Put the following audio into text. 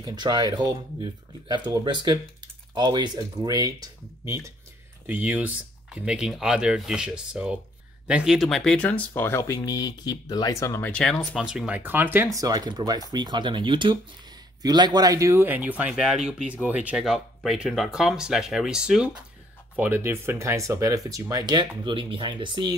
You can try at home with leftover brisket. Always a great meat to use in making other dishes. So thank you to my patrons for helping me keep the lights on my channel, sponsoring my content so I can provide free content on YouTube. If you like what I do and you find value, please go ahead and check out patreon.com/harrysiew for the different kinds of benefits you might get, including behind the scenes.